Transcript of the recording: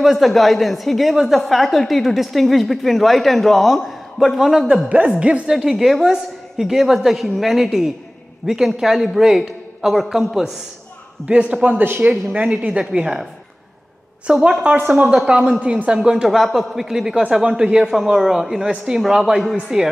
Us the guidance. He gave us the faculty to distinguish between right and wrong. But one of the best gifts that he gave us the humanity. We can calibrate our compass based upon the shared humanity that we have. So what are some of the common themes? I'm going to wrap up quickly because I want to hear from our esteemed rabbi who is here.